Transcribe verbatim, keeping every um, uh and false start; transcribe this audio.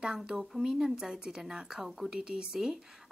ต่างตัวผู้มีน้ำใจเจตนาเขากูดีดีซี